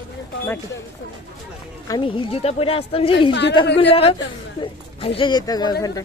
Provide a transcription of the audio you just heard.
মাটি। আমি হিল জুতা পরে আসতাম, যে হিল জুতাগুলো ভেসে যেত ওখানটা।